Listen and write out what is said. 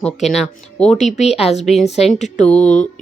ಓಕೆನಾ? OTP has been sent to.